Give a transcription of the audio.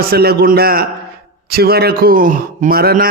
సమస్యల గుండా చివరకు మరణ.